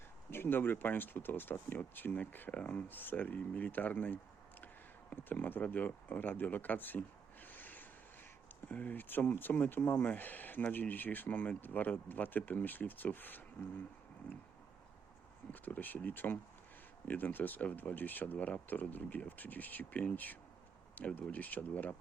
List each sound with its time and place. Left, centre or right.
0.3 s speech: left
7.4 s a sound: left
8.7 s speech: left
15.5 s speech: left